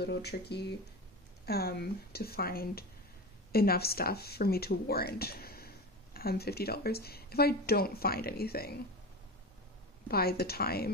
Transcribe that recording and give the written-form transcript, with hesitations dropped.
Little tricky to find enough stuff for me to warrant $50. If I don't find anything by the time